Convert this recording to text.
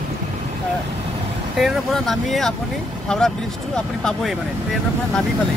ট্ৰেইনৰ পৰা নামিয়ে আপুনি হাওৰা ব্ৰিজটো আপুনি পাবই, মানে ট্ৰেইনৰ পৰা নামি পেলাই।